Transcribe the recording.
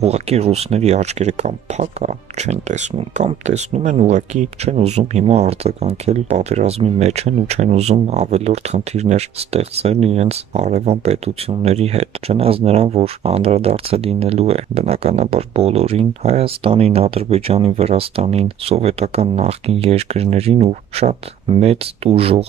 Ուղղակի ռուսների աչքերը կամ փակ ա, չեն տեսնում, կամ տեսնում են, ուղղակի չեն ուզում հիմա արձագանքել, պատերազմի մեջ են ու չեն ուզում ավելորդ խնդիրներ ստեղծել իրենց հարևան պետությունների հետ։ Չնայած նրան, որ անդրադարձը լինելու է բնականաբար բոլորին, Հայաստանին, Ադրբեջանին, Վրաստանին, սովետական նախկին երկրներին ու շատ մեծ տուժող։